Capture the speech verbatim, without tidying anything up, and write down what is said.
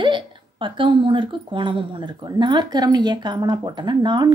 பக்கமும் மூணு இருக்கும், கோணமும் மூணு இருக்கும். நாற்கரம்னு ஏன் காமனாக போட்டோன்னா நான்கு.